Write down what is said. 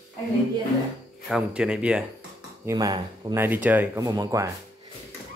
Anh lấy bia rồi? Không, chưa lấy bia. Nhưng mà hôm nay đi chơi có một món quà.